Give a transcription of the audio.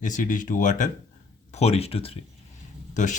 Acid is to water 4:3। তো।